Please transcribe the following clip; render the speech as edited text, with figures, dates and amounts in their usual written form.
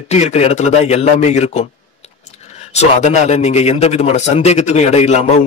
வெற்றி இருக்கிற இடத்துலதான் எல்லாமே இருக்கும். சோ அதனால நீங்க எந்த விதமான சந்தேகத்துக்கும் இடம் இல்லாம.